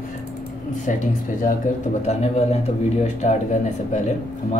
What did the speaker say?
Settings पे जाकर तो बताने वाले हैं। तो वीडियो स्टार्ट करने से पहले हमारे